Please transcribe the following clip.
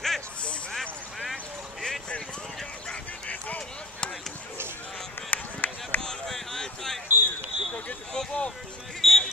Go get your football.